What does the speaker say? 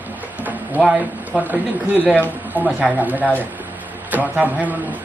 ไว้พ้นไป1 คืนแล้วเอามาใช้งานไม่ได้เลยเพราะทำให้มัน